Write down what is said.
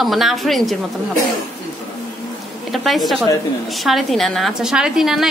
মানে 18 ইঞ্চির মতন হবে। এটা প্রাইসটা কত? 3.5 আনা। আচ্ছা, 3.5 আনা।